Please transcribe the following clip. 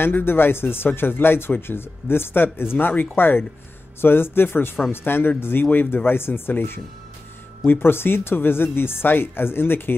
Standard devices such as light switches, this step is not required, so this differs from standard ZWave device installation. We proceed to visit the site as indicated.